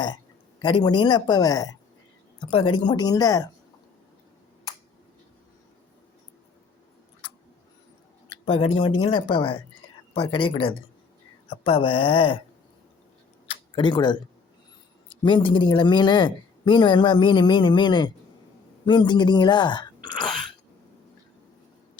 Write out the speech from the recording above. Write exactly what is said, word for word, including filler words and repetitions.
கடிக்க மாட்டீங்களா அப்பாவை? அப்பா கடிக்க மாட்டீங்களா? அப்பா கடிக்க மாட்டீங்களா அப்பாவை? அப்பா கடிக்கக்கூடாது. அப்பாவை கடிக்கக்கூடாது. மீன் திங்கிறீங்களா? மீன் மீன் வேணுமா? மீன் மீன் மீன் மீன் திங்கிறீங்களா?